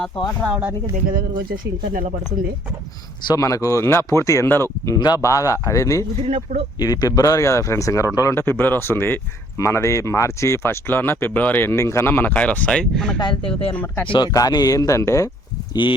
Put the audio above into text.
తోట రావడానికి దగ్గర దగ్గరకు వచ్చేసి ఇంకా నెల పడుతుంది. సో మనకు ఇంకా పూర్తి ఎండలు ఇంకా బాగా అదేంది ముదిరినప్పుడు. ఇది ఫిబ్రవరి కదా ఫ్రెండ్స్, ఇంకా 2 రోజులు ఉంటే ఫిబ్రవరి వస్తుంది. మనది మార్చి ఫస్ట్లో అన్న ఫిబ్రవరి ఎండింగ్ కన్నా మన కాయలు వస్తాయి. మన కాయలు తెగుతాయి అనమాట. సో కానీ ఏంటంటే ఈ